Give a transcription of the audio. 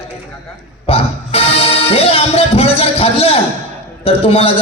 पहा, हे आम्र फळ जर खाल्लं तर तुम्हाला.